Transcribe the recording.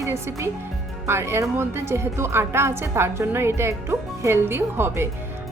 Recipe. আর এর মধ্যে যেহেতু আটা আছে তার জন্য এটা একটু হেলদিও হবে।